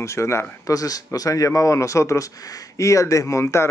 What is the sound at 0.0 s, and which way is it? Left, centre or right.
Speech, left.